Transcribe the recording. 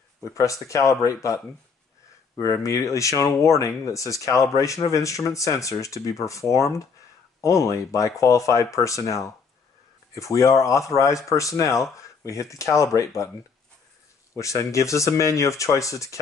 We press the calibrate button. We are immediately shown a warning that says calibration of instrument sensors to be performed only by qualified personnel. If we are authorized personnel, we hit the calibrate button, which then gives us a menu of choices to